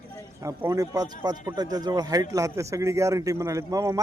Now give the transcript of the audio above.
4.75, 5 फुटाच्या जवळ हाईटला ते सगळी गॅरंटी म्हणालेत मामा.